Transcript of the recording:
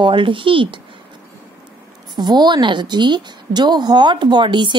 Called heat. वो energy जो hot body से।